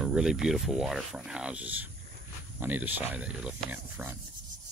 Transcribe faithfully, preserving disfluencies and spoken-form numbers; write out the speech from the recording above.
Really beautiful waterfront houses on either side that you're looking at in front.